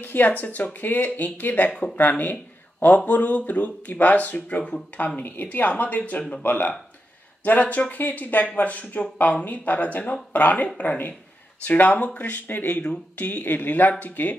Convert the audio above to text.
দেখিয়াছে চোখে, এঁকে দেখো প্রাণে, অপরূপ রূপ কিবা শ্রীপ্রভুর ঠামে। এটি আমাদের জন্য বলা। যারা চোখে এটি দেখবার সুযোগ পাওনি তারা যেন প্রাণে প্রাণে শ্রীরামকৃষ্ণের এই রূপটি, এই লীলাটিকে।